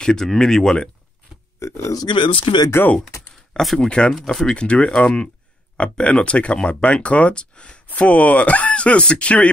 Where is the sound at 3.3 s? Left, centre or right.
Centre.